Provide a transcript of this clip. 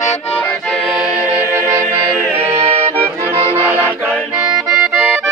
Découragé.